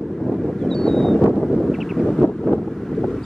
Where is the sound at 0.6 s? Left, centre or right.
Centre.